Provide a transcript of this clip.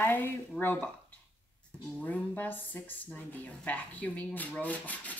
iRobot Roomba 690, a vacuuming robot.